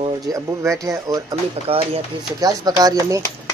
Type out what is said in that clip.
और जी अब्बू भी बैठे हैं और अम्मी पका रही हैं फिर से। क्या पका रही है अम्मी?